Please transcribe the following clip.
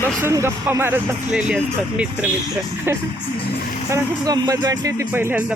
बसून गप्पा मारत बसलेली असतात मित्र मित्र. मला खूप गंमत वाटली ती पहिल्यांदा.